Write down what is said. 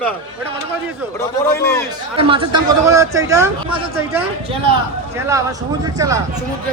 ওটা কত করে দিয়েছো? ওটা বড় ইলিশ। মাছের দাম কত করে যাচ্ছে? এটা মাছ হচ্ছে, এটা চেলা। চেলা বা সমুদ্রের চেলা। সমুদ্রের।